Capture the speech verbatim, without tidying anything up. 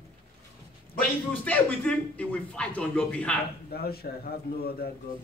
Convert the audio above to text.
But if you stay with him, he will fight on your behalf. Thou shalt have no other God.